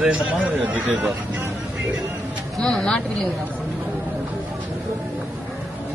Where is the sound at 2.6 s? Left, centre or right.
Centre.